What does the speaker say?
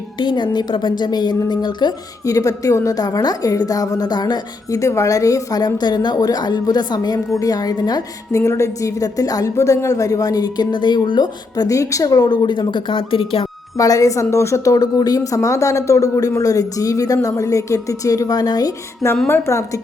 കിട്ടി, നന്ദി പ്രപഞ്ചമേ എന്ന് നിങ്ങൾക്ക് 21 തവണ എഴുതാവുന്നതാണ്. ഇത് വളരെ ഫലം തരുന്ന ഒരു അത്ഭുത സമയം കൂടിയായതിനാൽ നിങ്ങളുടെ ജീവിതത്തിൽ അത്ഭുതങ്ങൾ വരുവാനിരിക്കുന്നതേയുള്ളൂ. പ്രതീക്ഷകളോടുകൂടി നമുക്ക് കാത്തിരിക്കാം. വളരെ സന്തോഷത്തോടു കൂടിയും സമാധാനത്തോടു കൂടിയുമുള്ളൊരു ജീവിതം നമ്മളിലേക്ക് എത്തിച്ചേരുവാനായി നമ്മൾ പ്രാർത്ഥിക്കും.